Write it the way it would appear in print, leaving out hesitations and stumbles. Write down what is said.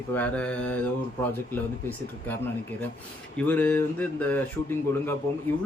இப்போ வேறு ஏதோ ஒரு ப்ராஜெக்டில் வந்து பேசிகிட்டு இருக்காருன்னு நினைக்கிறேன். இவர் வந்து இந்த ஷூட்டிங் ஒழுங்காக போகும்.